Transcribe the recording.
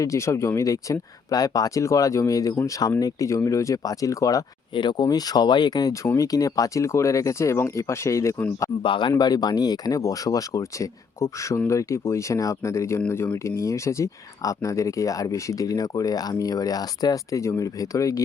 যেসব জমি দেখছেন প্রায় পাঁচিল করা জমি। এই দেখুন সামনে একটি জমি রয়েছে পাঁচিল করা। এরকমই সবাই এখানে জমি কিনে পাঁচিল করে রেখেছে এবং এপাশে এই দেখুন বাগান বাড়ি বানিয়ে এখানে বসবাস করছে। খুব সুন্দর একটি পজিশনে আপনাদের জন্য জমিটি নিয়ে এসেছি। আপনাদেরকে আর বেশি দেরি না করে আমি এবারে আস্তে আস্তে জমির ভেতরে গিয়ে।